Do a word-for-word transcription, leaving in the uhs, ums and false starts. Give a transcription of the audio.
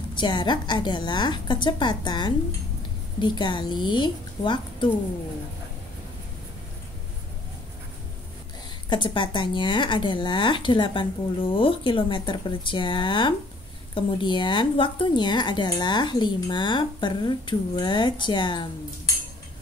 Jarak adalah kecepatan dikali waktu. Kecepatannya adalah delapan puluh kilometer per jam. Kemudian waktunya adalah lima per dua jam.